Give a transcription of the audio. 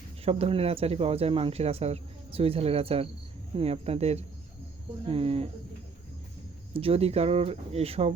সব ধরনের আচারই পাওয়া যায়, মাংসের আচার, চুই ঝালের আচার। আপনাদের যদি কারোর এসব।